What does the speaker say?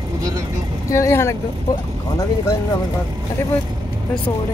उधर रख दो, यहाँ रख दो। खाना भी नहीं खाया। अरे वो सो रहे।